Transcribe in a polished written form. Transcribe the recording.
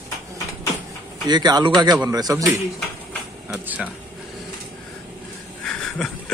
ये क्या आलू का क्या बन रहा है, सब्जी? अच्छा।